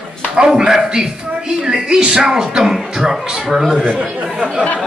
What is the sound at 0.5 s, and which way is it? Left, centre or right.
Speech, centre.